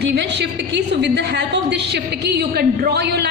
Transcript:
Given shift key. So with the help of this shift key you can draw your